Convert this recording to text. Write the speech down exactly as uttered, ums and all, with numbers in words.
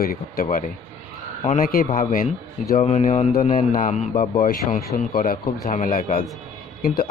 তৈরি করতে পারে। অনেকেই ভাবেন জন্ম নিবন্ধনের নাম বা বয়স সংশোধন করা খুব ঝামেলার কাজ, কিন্তু।